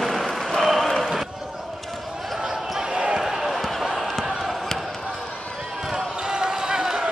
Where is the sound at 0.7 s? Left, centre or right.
Centre.